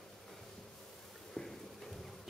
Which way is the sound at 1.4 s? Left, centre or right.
Left.